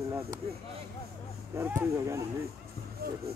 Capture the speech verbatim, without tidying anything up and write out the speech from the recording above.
Lado ali. O cara foi jogar no meio. Errou.